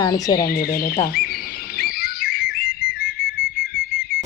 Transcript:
കാണിച്ചു തരാം വീഡിയോയിൽ കേട്ടോ.